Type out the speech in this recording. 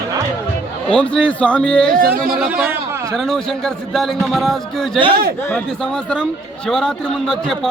ఓం శ్రీ స్వామి శరణమల్లప్ప శరణు శంకర్ సిద్ధాలింగ మహారాజ్కు జై. ప్రతి సంవత్సరం శివరాత్రి ముందు వచ్చే.